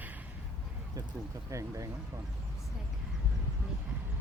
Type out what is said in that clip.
จะถูกจะแพงแดงไว้ก่อน ใช่ค่ะ นี่ค่ะ